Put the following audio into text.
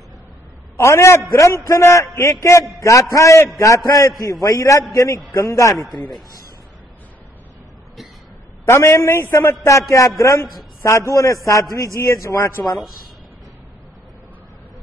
અને આ ગ્રંથના એક એક ગાથાએ ગાથાએથી વૈરાગ્યની ગંગા નીતરી રહી છે. તમે એમ નહીં સમજતા કે આ ગ્રંથ સાધુ અને સાધ્વીજીએ જ વાંચવાનો છે.